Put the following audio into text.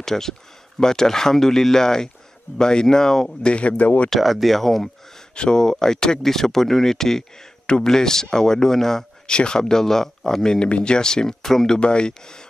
But Alhamdulillah, by now they have the water at their home. So I take this opportunity to bless our donor, Sheikh Abdullah Amin bin Jassim from Dubai.